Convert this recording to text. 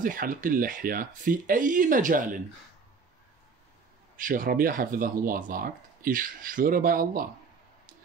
حلق اللحية في أي مجال. Sheikh Rabi' Hafizahullah sagt, ich schwöre bei Allah,